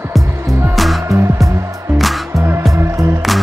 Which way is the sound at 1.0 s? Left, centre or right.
Right.